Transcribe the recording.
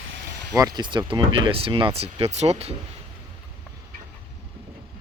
Вартість автомобіля 17 500.